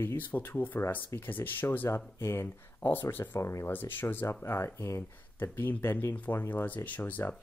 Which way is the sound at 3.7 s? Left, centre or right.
Left.